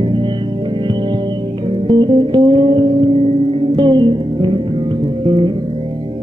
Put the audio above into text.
(no speech)